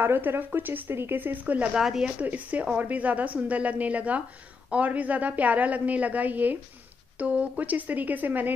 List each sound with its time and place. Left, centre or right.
0.0 s speech: right
1.7 s speech: centre
2.1 s speech: right